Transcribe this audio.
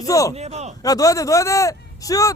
없어. 야, 넣어야 돼, 넣어야 돼. 슛!